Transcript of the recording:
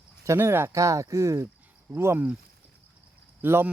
เสนอราคาคือรวม ลม